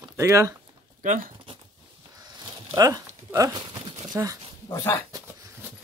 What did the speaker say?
Ikke? Godt. Ja, ja. Så. Og så.